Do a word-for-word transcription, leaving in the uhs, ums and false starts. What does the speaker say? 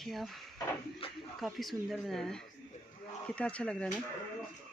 देखिए आप, काफ़ी सुंदर बनाया है, कितना अच्छा लग रहा है ना।